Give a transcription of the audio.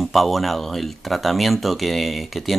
Un pavonado, el tratamiento que tiene.